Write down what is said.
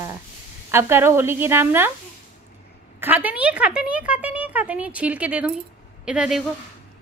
अब करो होली की राम राम। खाते नहीं है, खाते नहीं है, खाते नहीं है, खाते नहीं है, छील के दे दूंगी। इधर देखो।